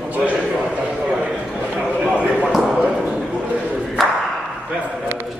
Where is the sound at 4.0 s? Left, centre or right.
Centre.